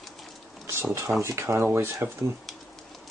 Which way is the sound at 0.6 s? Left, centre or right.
Right.